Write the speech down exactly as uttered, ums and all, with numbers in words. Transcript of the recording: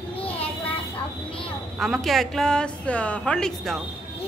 Me a glass of milk. আমাকে এক glass Horlicks দাও।